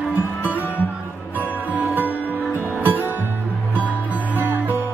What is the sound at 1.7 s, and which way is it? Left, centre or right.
Music, right.